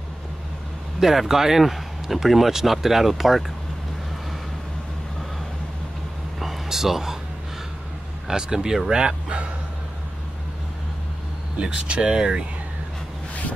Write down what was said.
that I've gotten and pretty much knocked it out of the park. So that's gonna be a wrap. Looks cherry.